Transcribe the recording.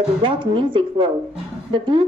The rock music world. The